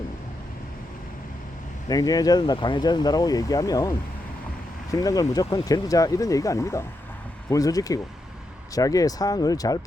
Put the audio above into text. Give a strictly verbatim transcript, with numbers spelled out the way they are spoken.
냉정해져야 된다, 강해져야 된다라고 얘기하면 힘든 걸 무조건 견디자 이런 얘기가 아닙니다. 분수 지키고 자기의 상황을 잘.